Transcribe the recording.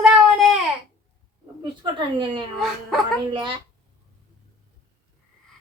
దామనే. Biscuit అండి నేను మనీలే.